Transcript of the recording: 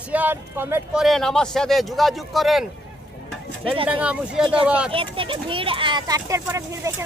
Share comment করেন, আমার সাথে যোগাযোগ করেন। বেলডাঙ্গা মুর্শিদাবাদ। এর থেকে ভিড় 4টের পরে ভিড় বেশি।